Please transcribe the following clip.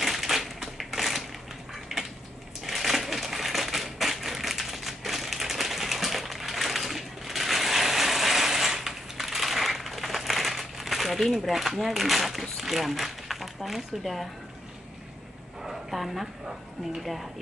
Jadi ini beratnya 500 gram. Pastanya sudah tanak, ini udah.